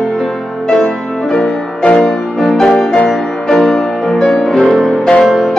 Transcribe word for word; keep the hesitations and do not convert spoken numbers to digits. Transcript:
(no speech)